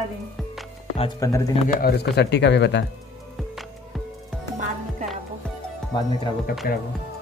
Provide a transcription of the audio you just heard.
आज 15 दिन हो गया। और उसको सट्टी का भी बता। बाद में कराबो। बाद में कराबो, कब कराबो?